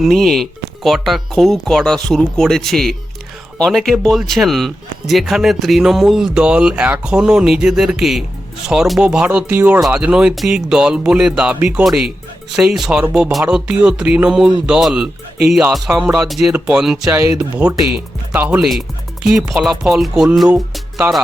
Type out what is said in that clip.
নিয়ে কটাক্ষও করা শুরু করেছে। অনেকে বলছেন, যেখানে তৃণমূল দল এখনও নিজেদেরকে সর্বভারতীয় রাজনৈতিক দল বলে দাবি করে, সেই সর্বভারতীয় তৃণমূল দল এই আসাম রাজ্যের পঞ্চায়েত ভোটে তাহলে কি ফলাফল করল? তারা?